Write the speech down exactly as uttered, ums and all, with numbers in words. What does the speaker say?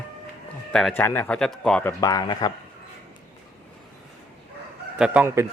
แต่ละชั้นเนี่ยเขาจะก่อแบบบางนะครับ จะต้องเป็น